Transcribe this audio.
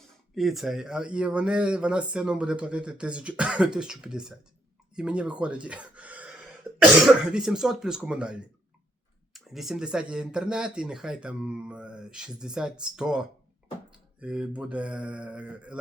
І вона з сином буде платити 1000, 1050. І мені виходить 800 плюс комунальні. 80 є інтернет, і нехай там 60-100 буде.